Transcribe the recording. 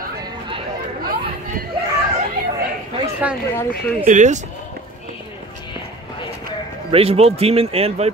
It is? Raging Bull, Demon, and Viper.